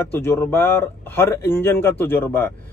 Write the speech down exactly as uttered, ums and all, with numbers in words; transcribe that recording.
तजुर्बा, हर इंजन का तजुर्बा।